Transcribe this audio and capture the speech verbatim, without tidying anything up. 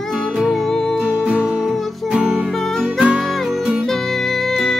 소망 가운데.